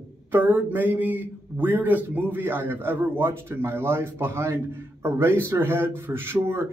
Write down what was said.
Third, maybe, weirdest movie I have ever watched in my life, behind Eraserhead for sure.